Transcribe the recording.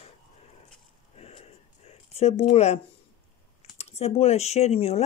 Cebulę siedmiu.